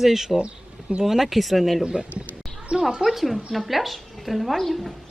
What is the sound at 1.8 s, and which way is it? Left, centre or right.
A woman's voice, centre.